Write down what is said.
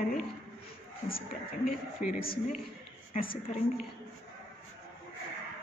ऐसे कर देंगे, फिर इसमें ऐसे करेंगे।